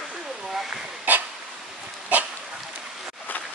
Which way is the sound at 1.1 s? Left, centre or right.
Right.